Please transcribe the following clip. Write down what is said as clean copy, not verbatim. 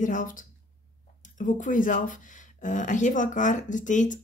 Wederhelft. Of ook voor jezelf. En geef elkaar de tijd.